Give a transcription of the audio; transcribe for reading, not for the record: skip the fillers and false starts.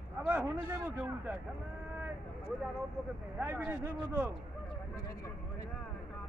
আবার হুনে যাবো কে উল্টা ডায়াবেটিস হইব তো।